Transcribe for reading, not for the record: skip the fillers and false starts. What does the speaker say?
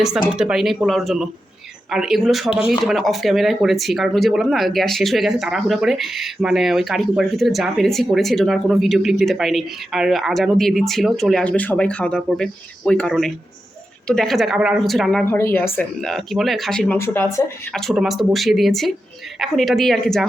চেষ্টা করতে পারি নাই পোলাওর জন্য। আর এগুলো সব আমি মানে অফ ক্যামেরায় করেছি, কারণ ওই যে বললাম না গ্যাস শেষ হয়ে গেছে, তাড়াহুড়া করে মানে ওই কারি কুকারের ভিতরে যা পেরেছি করেছি, এজন্য আর কোনো ভিডিও ক্লিপ নিতে পারিনি। আর আজানও দিয়ে দিচ্ছিল, চলে আসবে সবাই খাওয়া দাওয়া করবে ওই কারণে। তো দেখা যাক। আবার আর হচ্ছে রান্নাঘরে ইয়ে আছে, কি বলে খাসির মাংসটা আছে, আর ছোটো মাছ তো বসিয়ে দিয়েছি। এখন এটা দিয়ে আর কি যা।